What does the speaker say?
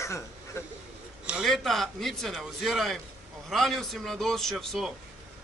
Na leta nič se ne oziraj, ohranil si mladost še vso.